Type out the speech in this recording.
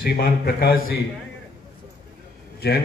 Shriman Prakash ji Jain.